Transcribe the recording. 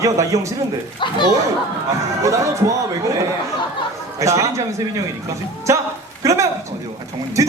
나 이 형 싫은데. 오, 나도 좋아. 왜 그래? 자, 챌린지 하면 세빈이 형이니까. 자, 그러면 정훈이.